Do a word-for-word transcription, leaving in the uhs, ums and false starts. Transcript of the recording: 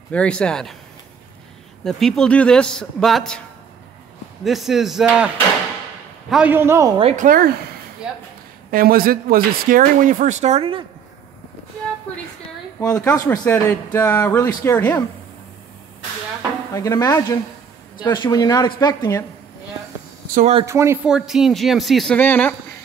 Very sad that people do this, but this is uh, how you'll know, right, Claire? Yep. And was it was it scary when you first started it? Yeah, pretty scary. Well, the customer said it uh, really scared him. Yeah. I can imagine, especially when you're not expecting it. Yeah. So our twenty fourteen G M C Savana.